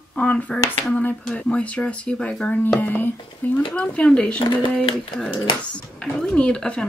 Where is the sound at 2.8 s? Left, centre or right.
Left.